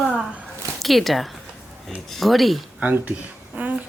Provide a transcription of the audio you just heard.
কি এটা? ঘড়ি? আংটি।